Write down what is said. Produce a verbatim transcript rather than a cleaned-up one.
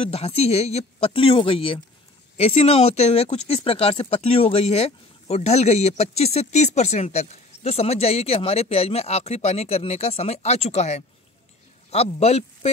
जो धांसी है ये पतली हो गई है, ऐसी ना होते हुए कुछ इस प्रकार से पतली हो गई है और ढल गई है पच्चीस से तीस परसेंट तक, तो समझ जाइए कि हमारे प्याज में आखिरी पानी करने का समय आ चुका है। आप बल्ब पे।